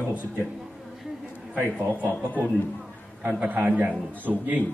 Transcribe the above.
2567 ใคร่ขอขอบพระคุณท่านประธานอย่างสูงยิ่ง